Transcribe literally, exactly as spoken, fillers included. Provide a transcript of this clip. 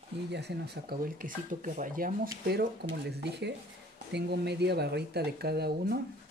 Y ya se nos acabó el quesito que rallamos, pero como les dije, tengo media barrita de cada uno.